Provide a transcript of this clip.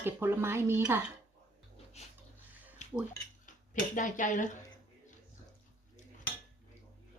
เก็บผลไม้มีค่ะ อุ้ย เผ็ดได้ใจเลย